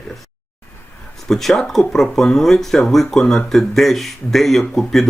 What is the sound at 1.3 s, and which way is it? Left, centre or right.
Speech, centre.